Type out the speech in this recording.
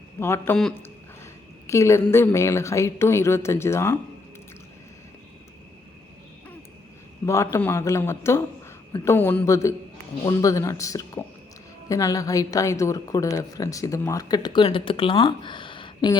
Bottom கீழேருந்து மேலே ஹைட்டும் 25 தான். பாட்டம் அகலம் மட்டும் 9 நாட்ஸ் இருக்கும். இது நல்லா ஹைட்டாக இது ஒரு கூட ஃப்ரெண்ட்ஸ். இது மார்க்கெட்டுக்கும் எடுத்துக்கலாம். நீங்கள்.